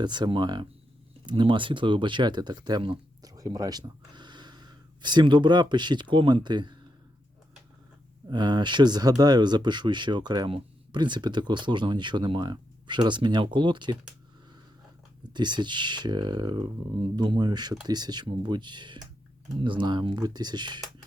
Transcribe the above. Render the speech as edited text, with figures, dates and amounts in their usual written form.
Це має. Нема світла, вибачайте, так темно, трохи мрачно. Всім добра, пишіть коменти. Щось згадаю, запишу ще окремо. В принципі, такого сложного нічого немає. Ще раз міняв колодки. Тисяч, думаю, що тисяч, мабуть, не знаю, мабуть, тисяч.